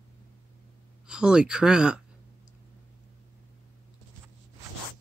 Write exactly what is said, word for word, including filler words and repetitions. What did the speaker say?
Holy crap.